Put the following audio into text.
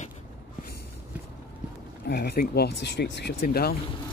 I think Water Street's shutting down.